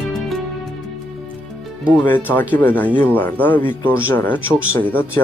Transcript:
Bu ve takip eden yıllarda Victor Jara çok sayıda tiyatro